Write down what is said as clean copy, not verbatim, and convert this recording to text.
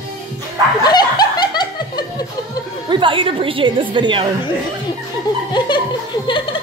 We thought you'd appreciate this video.